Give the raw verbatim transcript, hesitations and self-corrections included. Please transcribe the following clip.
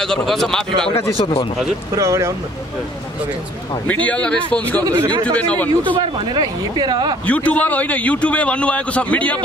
गर्नुपर्छ, माफी माग्नुपर्छ। हजुर, अगाडि आउनु न। मिडियालाई रेस्पोन्स गर्नु, युट्युबे नभन्नु। युट्युबर भनेर हेपेर युट्युबर होइन, युट्युबे भन्नुभएको छ। मिडिया।